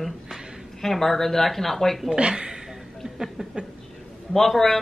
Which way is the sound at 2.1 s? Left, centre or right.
Right.